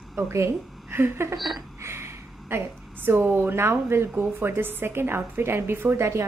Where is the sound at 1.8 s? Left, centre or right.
Right.